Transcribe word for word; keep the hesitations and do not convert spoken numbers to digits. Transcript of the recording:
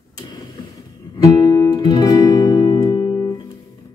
(no speech)